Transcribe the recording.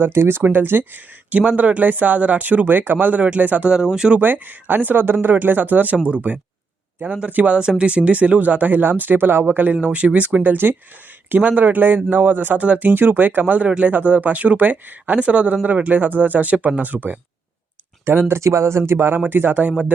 23 क्विंटलची. किमान दर भेटला आहे 6800 रुपये, कमाल दर भेटला आहे 7200 रुपये आणि सर्वात दर भेटला आहे 7100 रुपये. त्यानंतरची बाजार समिती सिंधी सेलू, जात आहे लांब स्टेपल, आवक आलेली 920 क्विंटलची. किमान दर भेटला आहे 7300 रुपये, कमाल दर भेटला आहे 7500 रुपये आणि सर्वात दर भेटले आहे 7450 रुपये. त्यानंतरची बाजार समिती बारामती, जात आहे मध्य.